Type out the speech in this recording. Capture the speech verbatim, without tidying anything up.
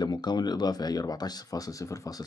المكون الإضافي هي أربعة عشر فاصلة صفر.